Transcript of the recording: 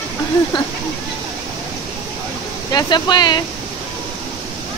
Ya se fue.